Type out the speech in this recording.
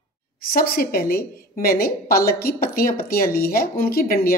सबसे पहले मैंने पालक की पत्तियां पत्तियां ली है, उनकी डंडियां।